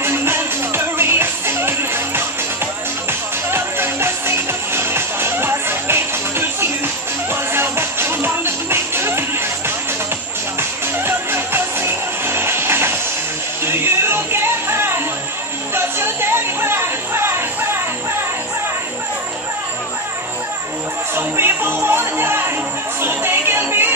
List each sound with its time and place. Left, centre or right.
0.0 s music: right
11.1 s music: right
15.7 s a sound: right
21.1 s music: right